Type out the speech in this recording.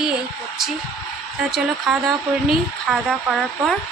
এই করছি। তা চলো খাওয়া দাওয়া করে নিই। খাওয়া দাওয়া করার পর।